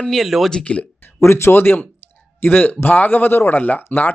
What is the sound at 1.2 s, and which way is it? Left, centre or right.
Speech, left.